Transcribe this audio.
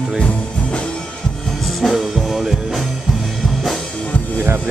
This is where we're going to live. We have.